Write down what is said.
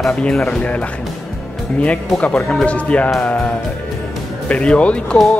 Bien la realidad de la gente. En mi época, por ejemplo, existía el periódico.